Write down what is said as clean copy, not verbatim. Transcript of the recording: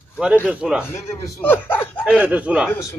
Wa ne tɛ sun na. Ne bɛ sun na. E yɛrɛ tɛ sun na. Ne bɛ sun.